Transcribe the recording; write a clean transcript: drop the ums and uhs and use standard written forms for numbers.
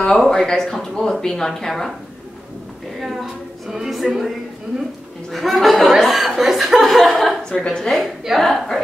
Are you guys comfortable with being on camera? Very. Yeah, decently. Mm-hmm. Of course, of course. So we're good today? Yeah. All right.